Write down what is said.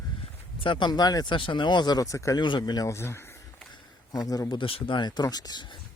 Це там далі, це ще не озеро, це калюжа біля озера. Озеро буде ще далі, трошки ще.